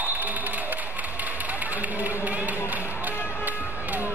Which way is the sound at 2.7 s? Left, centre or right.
Right.